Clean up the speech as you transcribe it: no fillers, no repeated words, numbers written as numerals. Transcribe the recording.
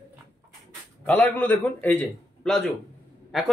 কালারগুলো দেখুন, এই যে প্লাজো। এখন।